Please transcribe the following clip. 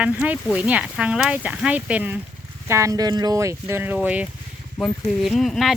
การให้ปุ๋ยเนี่ยทางไร่จะให้เป็นการเดินโรยบนพื้นหน้า